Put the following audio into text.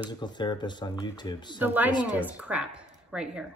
Physical therapist on YouTube. The lighting is crap right here.